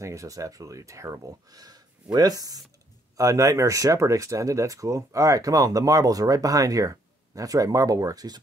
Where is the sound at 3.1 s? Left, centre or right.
Right.